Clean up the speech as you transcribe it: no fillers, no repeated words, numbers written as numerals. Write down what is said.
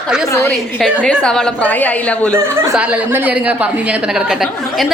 അയ്യോ sorry, head nurse ആവാനുള്ള പ്രായമായില്ല പോലും. സാറില്ല, എന്നാലും ഞാനിങ്ങനെ പറഞ്ഞു, ഞാൻ തന്നെ കിടക്കട്ടെ. എന്താ?